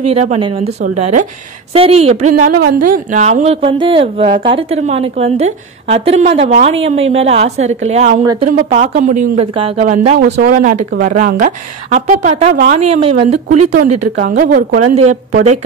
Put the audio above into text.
வீரபாண்டியன் வந்து சொல்றாரு. சரி, எப்படி இருந்தாலும் வந்து அவங்களுக்கு வந்து கருத்திருமானுக்கு வந்து திரும்ப அந்த வாணியம்மை மேல ஆசை இருக்கு இல்லையா, அவங்கள திரும்ப பார்க்க முடியுங்கிறதுக்காக வந்து அவங்க சோழ நாட்டுக்கு வர்றாங்க. அப்ப பார்த்தா வாணியம்மை வந்து குழி தோண்டிட்டு இருக்காங்க ஒரு குழந்தைய புதைக்க.